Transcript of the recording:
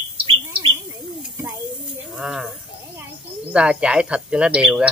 Chúng ta chải thịt cho nó đều ra.